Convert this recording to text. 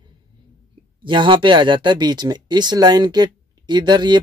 यहाँ पे आ जाता है बीच में, इस लाइन के इधर ये।